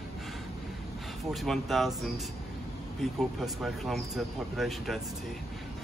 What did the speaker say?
41,000 people per square kilometre population density.